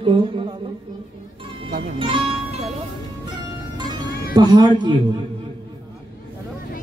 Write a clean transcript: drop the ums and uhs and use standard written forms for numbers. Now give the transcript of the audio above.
को पहाड़ की ओर।